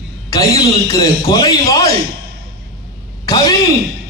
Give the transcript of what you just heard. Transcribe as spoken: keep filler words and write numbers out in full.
கையில் இருக்கிற கொலை வாள் கவின்.